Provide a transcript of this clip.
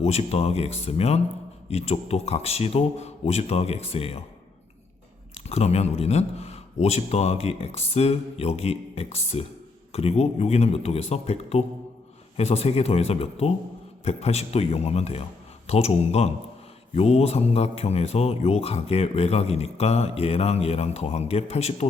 50 더하기 x면 이쪽도 각 C도 50 더하기 x예요. 그러면 우리는 50 더하기 x, 여기 x, 그리고 여기는 몇 도겠어? 100도 해서 3개 더해서 몇 도? 180도 이용하면 돼요. 더 좋은 건 요 삼각형에서 요 각의 외곽이니까 얘랑 얘랑 더한 게 80도.